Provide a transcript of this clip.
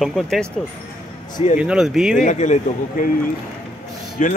Son contextos. Sí, y uno los vive. Es la que le tocó que vivir. Yo en